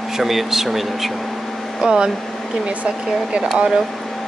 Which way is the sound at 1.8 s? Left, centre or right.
Centre.